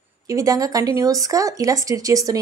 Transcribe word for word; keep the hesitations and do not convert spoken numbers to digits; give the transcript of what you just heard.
ఈ విధంగా కంటిన్యూస్గా ఇలా స్టిర్ చేస్తూనే.